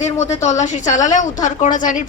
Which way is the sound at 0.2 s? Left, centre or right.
Left.